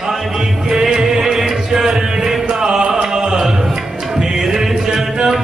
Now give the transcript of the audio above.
हरि के चरण का फिर जन्म।